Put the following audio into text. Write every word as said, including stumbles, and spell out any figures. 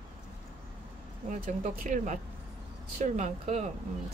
어느 정도 키를 맞출 만큼 음,